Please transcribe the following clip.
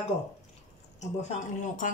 Go. Ubos ang inyong.